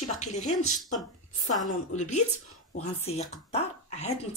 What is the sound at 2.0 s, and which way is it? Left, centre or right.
Speech, centre.